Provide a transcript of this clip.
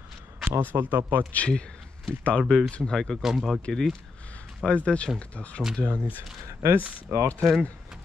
Ասֆալտապատ չի, ի տարբերություն հայկական բակերի, բայց դե չենք տխրում դրանից։ Էս արդեն։